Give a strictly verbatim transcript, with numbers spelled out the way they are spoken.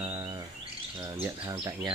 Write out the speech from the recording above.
Nhận hàng tại nhà.